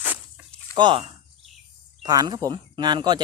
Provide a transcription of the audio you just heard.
ก็ ผ่านครับผมงานก็จะ